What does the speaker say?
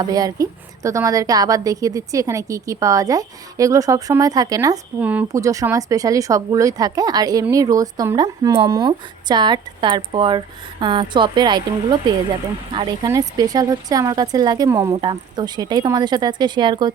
আর কি। তো তোমাদেরকে আবার দেখিয়ে দিচ্ছি এখানে কি কি পাওয়া যায়। এগুলো সব সময় থাকে না, পুজোর সময় স্পেশালি সবগুলোই থাকে। আর এমনি রোজ তোমরা মোমো, চাট, তারপর চপের আইটেমগুলো পেয়ে যাবে। আর এখানে স্পেশাল হচ্ছে আমার কাছে লাগে মোমোটা, তো সেটাই তোমাদের সাথে আজকে শেয়ার করছি।